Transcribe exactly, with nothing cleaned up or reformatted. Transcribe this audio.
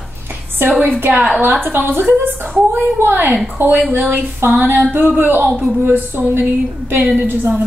So we've got lots of fun ones. Look at this koi one. Koi, Lily, Fauna, Boo Boo. Oh, Boo Boo has so many bandages on him.